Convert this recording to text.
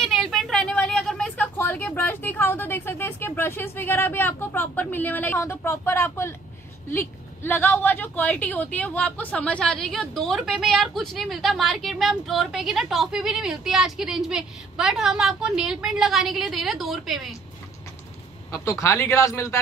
Nail paint रहने वाली है। अगर मैं इसका खोल के ब्रश दिखाऊं तो देख सकते हैं इसके ब्रशेस वगैरह भी आपको प्रॉपर मिलने वाला है। तो प्रॉपर आपको लगा हुआ जो क्वालिटी होती है वो आपको समझ आ जाएगी। और 2 रुपए में यार कुछ नहीं मिलता मार्केट में, हम 2 रुपए की ना टॉफी भी नहीं मिलती आज की रेंज में, बट हम आपको नेल पेंट लगाने के लिए दे रहे हैं 2 रुपए में। अब तो खाली गिलास मिलता है।